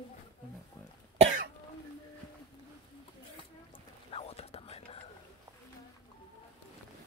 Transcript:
No me acuerdo. La otra está más helada.